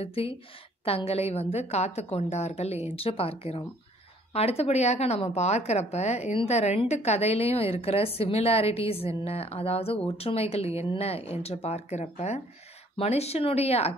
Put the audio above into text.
நிறுத்தி தங்களை வந்து காத்து கொண்டார்கள் என்று பார்க்கிறோம். அடுத்தபடியாக நம்ம பார்க்குறப்ப இந்த ரெண்டு கதையிலையும் இருக்கிற சிமிலாரிட்டிஸ் என்ன, அதாவது ஒற்றுமைகள் என்ன என்று பார்க்கிறப்ப, மனுஷனுடைய